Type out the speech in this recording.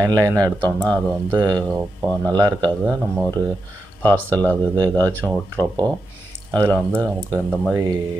லைனாக எடுத்தோம்னா அது வந்து இப்போ நல்லா இருக்காது. நம்ம ஒரு பார்சல் அது இது ஏதாச்சும் ஒட்டுறப்போ அதில் வந்து நமக்கு இந்த மாதிரி.